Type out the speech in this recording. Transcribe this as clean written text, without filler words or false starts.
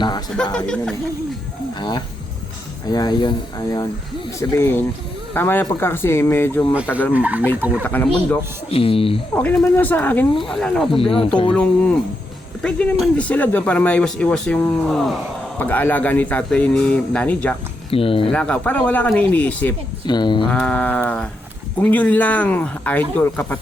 Ka sa bahay nun eh. Ha? Ayan, ayun, ayun. Ibig sabihin, tama yung pagka kasi medyo matagal, may pumunta ka ng bundok. Okay naman na sa akin, wala naman problema. Tulong, pwede naman din sila doon para maiwas-iwas yung pag-aalaga ni tatay ni Nani Jack. Wala ka, para wala ka na iniisip. Ah, kung yun lang, idol, kapatid.